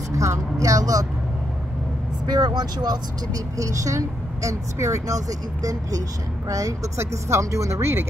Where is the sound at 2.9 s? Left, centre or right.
Right.